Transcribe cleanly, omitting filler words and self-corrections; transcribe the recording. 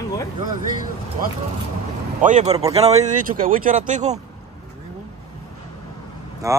Yo les di 4. Oye, pero ¿por qué no habéis dicho que Huicho era tu hijo? No.